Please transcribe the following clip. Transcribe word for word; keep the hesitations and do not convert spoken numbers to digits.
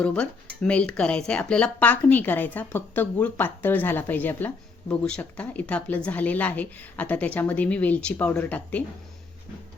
बरोबर मेल्ट करायचं आहे. आपल्याला पाक नाही करायचा, फक्त गूळ पातळ झाला पाहिजे आपला. बघू शकता, इथं आपलं झालेलं आहे. आता त्याच्यामध्ये मी वेलची पावडर टाकते.